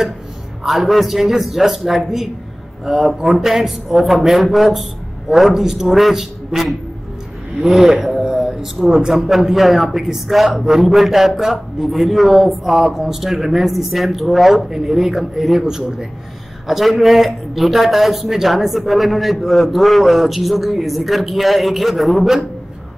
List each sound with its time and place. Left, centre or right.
0.7 s a man's voice: centre